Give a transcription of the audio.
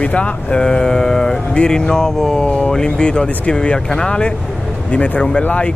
Vi rinnovo l'invito ad iscrivervi al canale, di mettere un bel like.